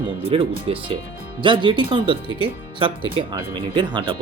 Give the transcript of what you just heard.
মন্দিরের উদ্দেশ্যে, যা জেটি কাউন্টার থেকে 7 থেকে 8 মিনিটের হাঁটা।